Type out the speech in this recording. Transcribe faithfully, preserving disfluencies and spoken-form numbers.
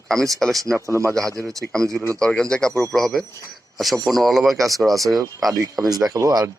Kameez collection আপনাদের মাঝে হাজির হয়েছে। কামিজগুলো কিন্তু অর্গানজা কাপড় উপর হবে আর সম্পূর্ণ অল ওভার কাজ করা আছে। পাড়ি কামিজ দেখাবো আর।